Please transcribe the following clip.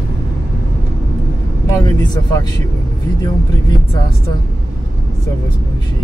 M-am gândit să fac și un video în privința asta, să vă spun și